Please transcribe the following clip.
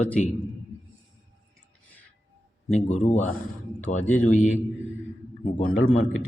25 ને ગુરુવાર. તો આજે જોઈએ ગોંડલ માર્કેટ.